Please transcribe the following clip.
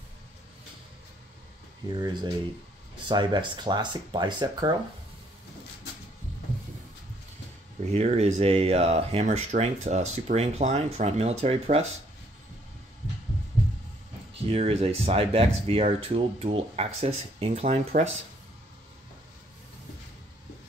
Here is a Cybex Classic bicep curl. Here is a Hammer Strength super incline front military press. Here is a Cybex VR Tool dual axis incline press.